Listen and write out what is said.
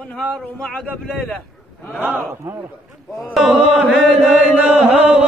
نهار وما عقب ليلة. نهار.